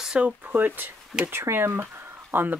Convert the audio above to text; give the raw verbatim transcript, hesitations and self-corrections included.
Also put the trim on the